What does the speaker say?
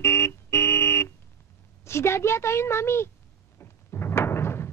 Si Daddy yata yun, Mami.